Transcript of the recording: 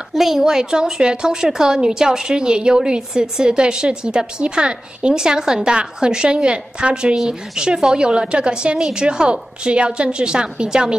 另一位中学通识科女教师也忧虑此次对试题的批判影响很大、很深远。她质疑是否有了这个先例之后，只要政治上比较敏。